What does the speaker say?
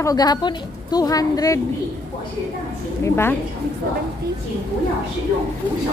Ako gahapon 200. Diba? 670.